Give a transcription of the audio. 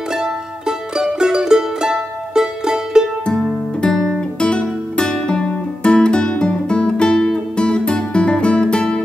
(no speech)